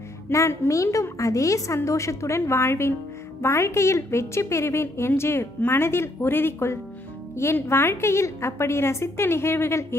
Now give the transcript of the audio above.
நான் மீண்டும் அதே சந்தோஷத்துடன் வாழ்வேன், வாழ்க்கையில் வெற்றி பெறுவேன் என்று மனதில் உறுதி கொள். என் வாழ்க்கையில் அப்படி ரசித்த நிகழ்வுகள்.